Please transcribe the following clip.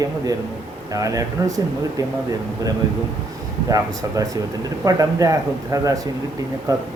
മതിയായിരുന്നു. ലാലേട്ടനൊരു സിനിമ കിട്ടിയാൽ മതിയായിരുന്നു. ഭ്രമയുഗം, രാഹുൽ സദാശിവത്തിന്റെ ഒരു പടം രാഹുൽ സദാശിവം കിട്ടി കഴിഞ്ഞാൽ.